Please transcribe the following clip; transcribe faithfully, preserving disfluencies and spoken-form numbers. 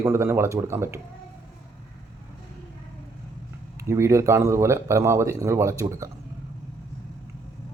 കൊണ്ട് തന്നെ വളച്ചു കൊടുക്കാൻ പറ്റും. ഈ വീഡിയോയിൽ കാണുന്നത് പോലെ പരമാവധി നിങ്ങൾ വളച്ചു കൊടുക്കുക.